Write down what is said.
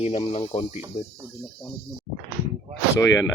Inam ng konti doon. So yan.